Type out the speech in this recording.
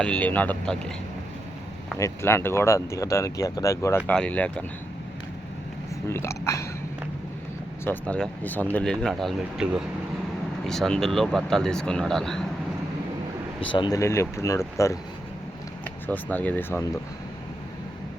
లేవు నడతాకి. మెట్లు అంటే కూడా దిగడానికి ఎక్కడ కూడా ఖాళీ లేక ఫుల్గా చూస్తున్నారుగా. ఈ సందులు వెళ్ళి నడాలి మెట్లు. ఈ సందుల్లో బత్తాలు తీసుకుని నడాలి. ఈ సందులు వెళ్ళి ఎప్పుడు నడుస్తారు చూస్తున్నారు కదా ఈ సందు.